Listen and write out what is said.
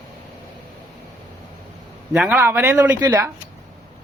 ഞങ്ങൾ അവനെന്ന് വിളിക്കില്ല.